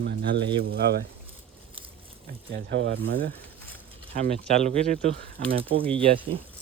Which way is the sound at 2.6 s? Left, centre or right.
Right.